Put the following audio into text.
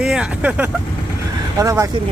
เนี่ย แล้วทำไมขึ้น